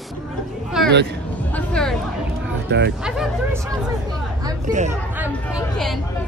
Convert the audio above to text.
Third. Look. A third. A third. I've had 3 shots, I think. I'm thinking.